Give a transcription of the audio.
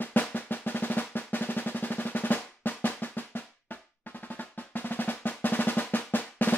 (no speech)